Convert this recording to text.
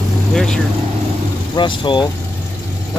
There's your rust hole.